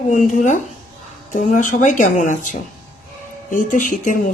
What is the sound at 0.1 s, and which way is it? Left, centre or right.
A woman's voice, left.